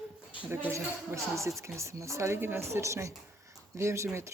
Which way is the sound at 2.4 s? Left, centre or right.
Right.